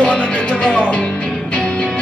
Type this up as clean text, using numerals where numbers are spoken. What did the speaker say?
На метро.